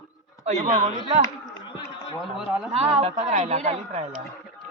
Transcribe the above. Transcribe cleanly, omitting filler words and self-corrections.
बघितला? बॉल वर आला. तसाच राहिला, खालीच राहिला.